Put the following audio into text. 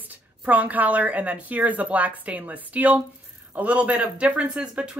Prong collar, and then here's the black stainless steel. A little bit of differences between